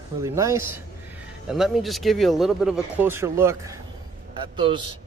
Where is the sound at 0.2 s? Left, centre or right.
Centre.